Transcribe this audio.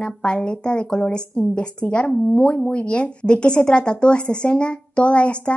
Paleta de colores, investigar muy muy bien de qué se trata toda esta escena, toda esta.